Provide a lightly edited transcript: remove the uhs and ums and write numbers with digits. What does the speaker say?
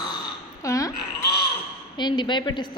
ఏంది భయపెట్టిస్తా?